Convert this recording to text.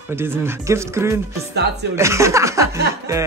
Mit diesem Giftgrün. Pistazie und Ja.